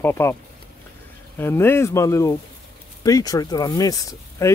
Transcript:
Pop up. And there's my little beetroot that I missed.